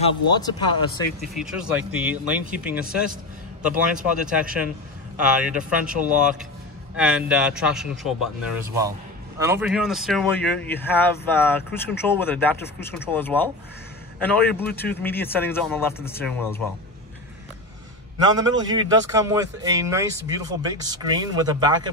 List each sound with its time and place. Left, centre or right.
0.0 s speech: centre
1.3 s speech: centre
5.9 s speech: right
7.0 s speech: centre
9.4 s speech: centre
18.4 s speech: centre